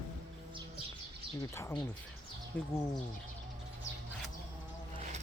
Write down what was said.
이걸 다 물었어요. 아이고.